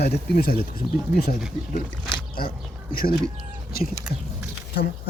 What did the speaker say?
Et, bir müsaade et kızım. Bir müsaade et. Bir, dur. Ha, şöyle bir çekil. Heh. Tamam.